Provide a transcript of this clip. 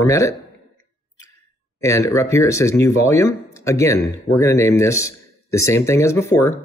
Format it. And up here it says new volume. Again, we're going to name this the same thing as before.